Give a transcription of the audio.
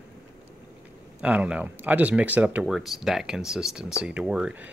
I don't know. I just mix it up to where it's that consistency, to where